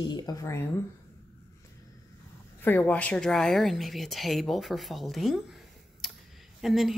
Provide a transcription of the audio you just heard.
Of room for your washer dryer and maybe a table for folding. And then